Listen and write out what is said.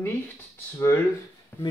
Nicht 12.